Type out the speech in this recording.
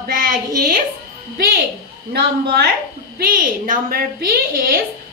Bag is big. Number B. Number B is